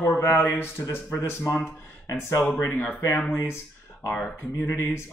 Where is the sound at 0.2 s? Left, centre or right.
Left.